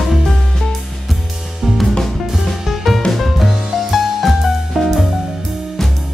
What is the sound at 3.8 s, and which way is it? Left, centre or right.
Music, centre.